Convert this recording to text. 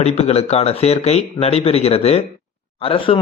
படிப்புகளுக்கான சேர்க்கை நடைபெறுகிறது. அரசு.